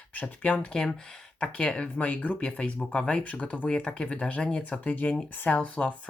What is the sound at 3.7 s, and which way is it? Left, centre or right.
Speech, left.